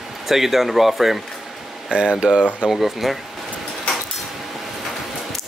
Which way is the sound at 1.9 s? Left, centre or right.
Right.